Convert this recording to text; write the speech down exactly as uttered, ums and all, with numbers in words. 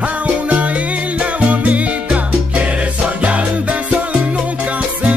A una isla bonita, Quiere soñar. Donde el sol nunca se